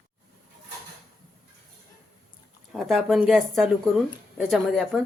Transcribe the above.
आता आपण गॅस चालू करून याच्यामध्ये आपण